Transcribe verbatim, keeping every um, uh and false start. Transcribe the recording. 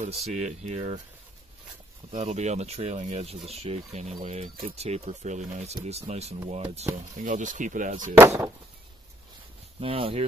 To see it here, but that'll be on the trailing edge of the shake anyway. It did taper fairly nice. It is nice and wide, so I think I'll just keep it as is. Now here's